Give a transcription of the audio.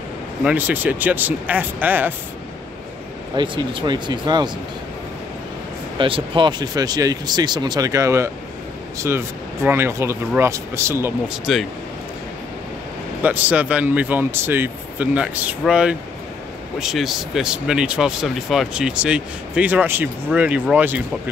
1968 Jetson FF, 18 to 22,000. It's a partially finished, yeah, you can see someone's had a go at sort of grinding off a lot of the rust, but there's still a lot more to do. Let's then move on to the next row, which is this Mini 1275 GT. These are actually really rising in popularity.